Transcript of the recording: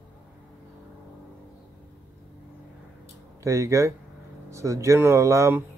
There you go. So the general alarm.